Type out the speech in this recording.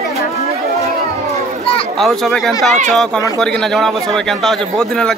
ଆଉ ସବେ କେନ୍ତା ଅଛ, କମେଣ୍ଟ କରିକିନା ଜଣାବ ସବେ କେନ୍ତା ଅଛ। ବହୁତ ଦିନ ହେଲା।